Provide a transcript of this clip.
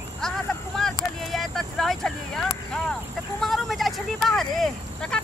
अहाँ सब कुमार छलियै या एतऽ रहै छलियै या? तऽ कुमारो में जाइ छलियै बाहरे? तऽ।